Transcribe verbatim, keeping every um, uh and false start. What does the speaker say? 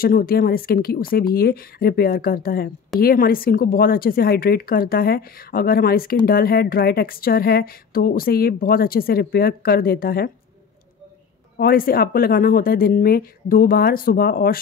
होती है हमारी स्किन की, उसे भी ये रिपेयर करता है। ये हमारी स्किन को बहुत अच्छे से हाइड्रेट करता है। अगर हमारी स्किन डल है, ड्राई टेक्सचर है, तो उसे ये बहुत अच्छे से रिपेयर कर देता है। और इसे आपको लगाना होता है दिन में दो बार, सुबह और।